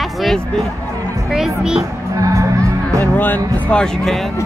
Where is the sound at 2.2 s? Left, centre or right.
Right.